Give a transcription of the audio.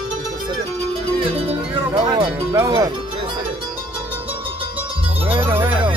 دور دور. وينه وينه؟